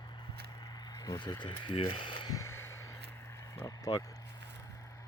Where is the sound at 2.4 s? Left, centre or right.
Left.